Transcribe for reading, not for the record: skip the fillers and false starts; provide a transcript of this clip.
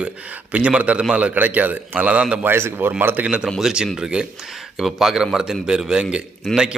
பிஞ்சு மரத்தை அறுத்தோம்னா அதில் கிடைக்காது. அதனால தான் அந்த வயசுக்கு ஒரு மரத்துக்கு இன்னும் முதிர்ச்சின்னு இருக்குது. இப்போ பார்க்குற மரத்தின் பேர் வேங்கை. இன்றைக்கி.